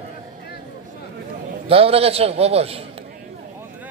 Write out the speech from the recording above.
Davraga chiq, bobosh.